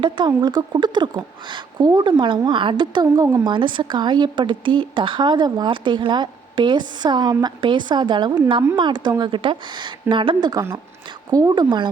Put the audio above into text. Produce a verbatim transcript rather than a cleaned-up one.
இடத்த அவங்களுக்கு கொடுத்துருக்கோம். கூடுமளவும் அடுத்தவங்க உங்கள் மனசை காயப்படுத்தி தகாத வார்த்தைகளாக பேசாமல் பேசாத அளவு நம்ம அடுத்தவங்க கிட்ட நடந்துக்கணும். கூடுமளவும்.